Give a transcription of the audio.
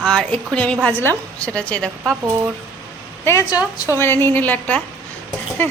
আর এক্ষুনি আমি ভাজলাম, সেটা হচ্ছে দেখো পাঁপড়, দেখেছো? ছো মেরে নিয়ে নিল একটা।